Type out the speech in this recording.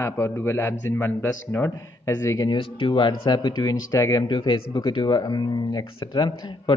App or dual apps in OnePlus Nord, as we can use to WhatsApp, to Instagram, to Facebook, to etc. For.